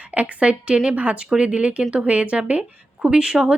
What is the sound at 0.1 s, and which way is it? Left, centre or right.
Speech, right.